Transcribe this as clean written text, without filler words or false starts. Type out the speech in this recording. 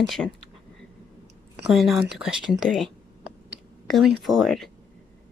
Going on to question 3. Going forward,